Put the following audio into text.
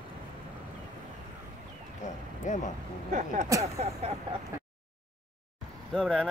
Tak, nie ma, kurwa, nic. Dobra,